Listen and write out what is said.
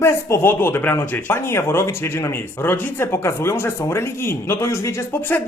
Bez powodu odebrano dzieci. Pani Jaworowicz jedzie na miejsce. Rodzice pokazują, że są religijni. No to już wiecie z poprzednich.